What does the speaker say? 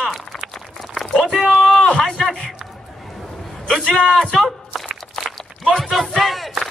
お手を拝借。うちはしょもう一つ。